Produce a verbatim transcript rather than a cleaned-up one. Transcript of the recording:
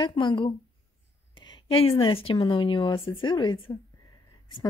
Как могу. Я не знаю, с чем оно у него ассоциируется. С